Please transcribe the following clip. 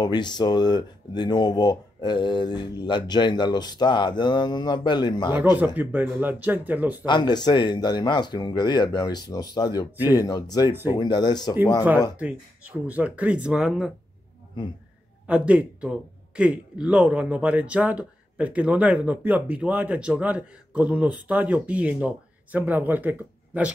Visto di nuovo la gente allo stadio, una bella immagine. La cosa più bella, la gente allo stadio. Anche se in Danimarca, in Ungheria abbiamo visto uno stadio pieno, zeppo, quindi adesso qua. Infatti, scusa, Klinsmann ha detto che loro hanno pareggiato perché non erano più abituati a giocare con uno stadio pieno. Sembrava qualche una.